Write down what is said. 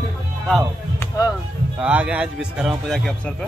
का हो? हाँ। तो आ गए आज विश्वकर्मा पूजा के अवसर पर।